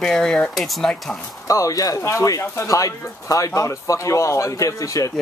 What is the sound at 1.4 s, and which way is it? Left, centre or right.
Speech, left.